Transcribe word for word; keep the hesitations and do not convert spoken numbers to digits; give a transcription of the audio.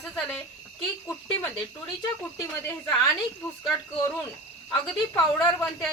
असं झालंय की कुट्टीमध्ये, तुडीच्या कुट्टीमध्ये ह्याचा अनेक भुसकाट करून अगदी पावडर बनते.